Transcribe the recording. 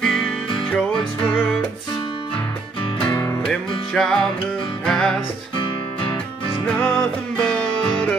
Few choice words. Then my childhood past was nothing but